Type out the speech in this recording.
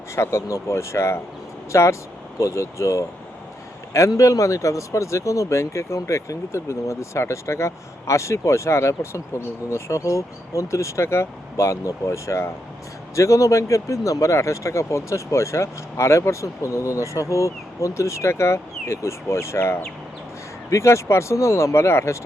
57 পয়সা, চার্জ প্রযোজ্য। NBL money transfer যে কোনো ব্যাংক অ্যাকাউন্টে 1 রিঙ্গিতের বিনিময়ে দিচ্ছে 28 টাকা 80 পয়সা, 2.5% প্রণোদনা সহ 29 টাকা 52 পয়সা। যে কোনো ব্যাংকের পিন নাম্বারে 28 টাকা 50 পয়সা, 2.5% প্রণোদনা সহ 29 টাকা 21 পয়সা। বিকাশ পার্সোনাল নাম্বারে 28।